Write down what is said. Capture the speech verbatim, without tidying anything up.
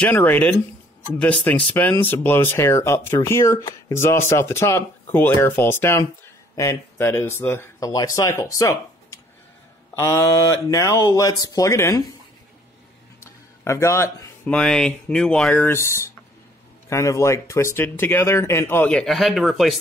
Generated, this thing spins, blows hair up through here, exhausts out the top, cool air falls down, and that is the, the life cycle. So, uh, now let's plug it in. I've got my new wires kind of like twisted together, and oh yeah, I had to replace